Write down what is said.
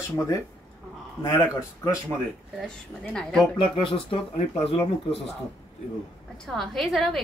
मध्ये Naira cuts, crush मध्ये. Crush मध्ये नायरा. टॉपला क्रश असतो आणि प्लाझोला पण क्रश असतो. हे बघा. अच्छा, हे जरा.